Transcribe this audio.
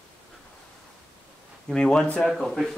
Give me one sec, I'll fix